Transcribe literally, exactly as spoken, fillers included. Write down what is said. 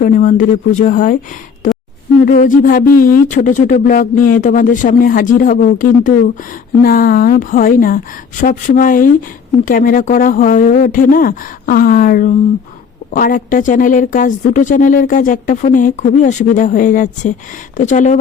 শনি মন্দিরে পুজো হয়। তো রোজই ভাবি ছোট ছোট ব্লগ নিয়ে তোমাদের সামনে হাজির হব, কিন্তু না, হয় না। সব সময় ক্যামেরা করা হয়ে ওঠে না। আর আর একটা চ্যানেলের কাজ, দুটো চ্যানেলের কাজ একটা ফোনে খুবই অসুবিধা হয়ে যাচ্ছে। তো চলো।